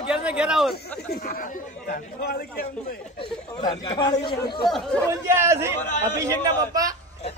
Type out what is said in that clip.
ઘેર ને ઘેર આવો. અભિષેક ના પપ્પા.